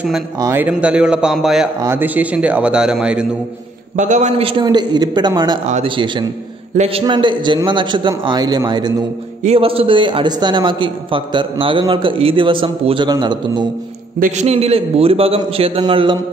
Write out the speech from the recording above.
ലക്ഷ്മണൻ 1000 തലയുള്ള പാമ്പായ ആദിശേഷന്റെ അവതാരമായിരുന്നു. ഭഗവാൻ വിഷ്ണുവിന്റെ ഇരിപ്പിടമാണ് ആദിശേഷൻ. ലക്ഷ്മണന്റെ ജന്മനക്ഷത്രം ആയില്യമായിരുന്നു. ഈ വസ്തുതയെ അടിസ്ഥാനമാക്കി ഭക്തർ നാഗങ്ങൾക്ക് ഈ ദിവസം പൂജകൾ നടത്തുന്നു. ദക്ഷിണേന്ത്യയിലെ ഭൂരിഭാഗം ക്ഷേത്രങ്ങളിലും.